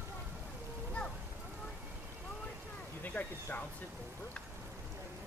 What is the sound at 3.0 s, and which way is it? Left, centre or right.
Speech, left.